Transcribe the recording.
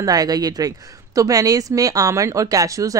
आएगा ये ड्रिंक। तो मैंने इसमें आमंड और कैश्यूज।